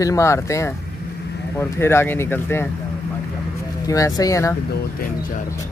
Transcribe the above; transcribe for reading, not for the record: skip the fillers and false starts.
मारते हैं और फिर आगे निकलते हैं। क्यों, ऐसा ही है ना? 2, 3, 4, 5।